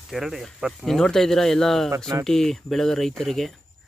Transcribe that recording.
2 73. ನೀವು ನೋಡ್ತಾ ಇದ್ದೀರಾ ಎಲ್ಲ ಶುಂಠಿ ಬೆಳೆಗಾರ ರೈತರಿಗೆ.